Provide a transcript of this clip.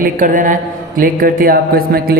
Click कर देना है। क्लिक करते ही आपको इसमें क्लिक।